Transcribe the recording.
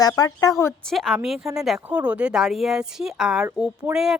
ব্যাপারটা হচ্ছে আমি এখানে দেখো রোদে দাঁড়িয়ে আছি, আর ওপরে।